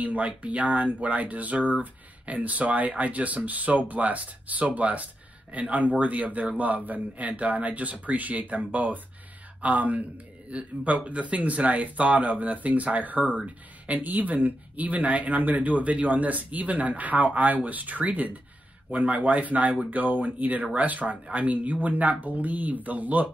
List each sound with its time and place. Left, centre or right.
0.0 s speech: right
19.9 s speech: right